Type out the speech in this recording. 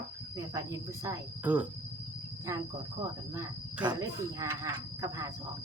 แม่ฝันเห็นผู้ชาย เออ ย่างกอดข้อกันมา ครับ แม่ก็เลยตี55กับ52